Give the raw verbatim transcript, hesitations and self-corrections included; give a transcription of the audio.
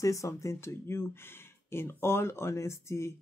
Say something to you in all honesty.